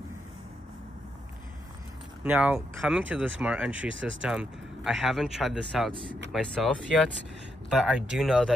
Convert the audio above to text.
Now, coming to the SmartEntry system, I haven't tried this out myself yet, but I do know that